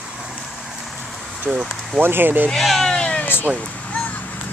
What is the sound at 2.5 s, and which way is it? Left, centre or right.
Speech, centre.